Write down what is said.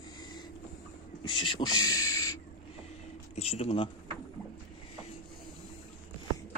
Uş uş uş. Geçirdi mi lan?